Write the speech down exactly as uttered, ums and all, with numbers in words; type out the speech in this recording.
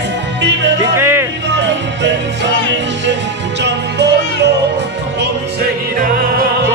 Vive la vida intensamente, luchándolo conseguirás.